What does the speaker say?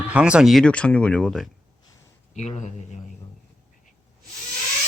항상 이륙 착륙은 요거다. 이걸로 해야 되죠, 이거.